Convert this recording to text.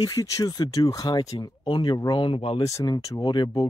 If you choose to do hiking on your own while listening to audiobooks